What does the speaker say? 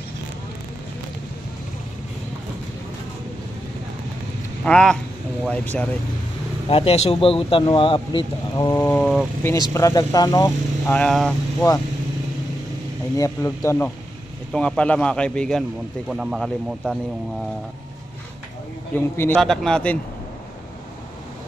Wipes ari. Ati so bago tano a update o finished product tano, kowan. Ini-upload tano. Ito nga pala, mga kaibigan, muntik ko na makalimutan yung finished product natin.